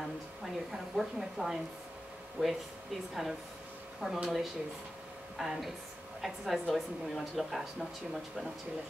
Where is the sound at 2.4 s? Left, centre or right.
Centre.